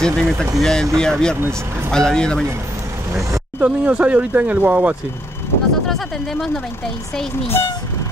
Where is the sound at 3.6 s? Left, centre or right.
Centre.